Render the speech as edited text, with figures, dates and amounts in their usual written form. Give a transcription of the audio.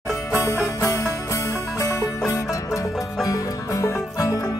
(no speech)